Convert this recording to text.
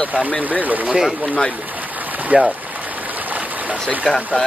También ve, lo que no están con nylon. Ya. Las cercas hasta.